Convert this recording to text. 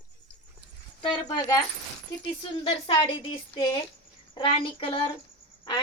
तर बघा किती सुंदर साडी दिसते, राणी कलर.